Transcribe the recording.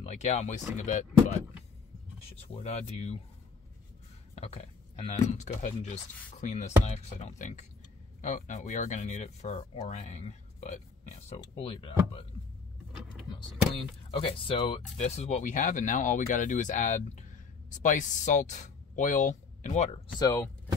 Like, yeah, I'm wasting a bit, but it's just what I do. Okay, and then let's go ahead and just clean this knife because I don't think, oh, no, we are gonna need it for Orang, but yeah, so we'll leave it out, but mostly clean. Okay, so this is what we have, and now all we gotta do is add spice, salt, oil, and water. So